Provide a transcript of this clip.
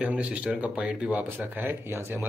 हमने सिस्टर्न का पॉइंट भी वापस रखा है, यहाँ से हमारा।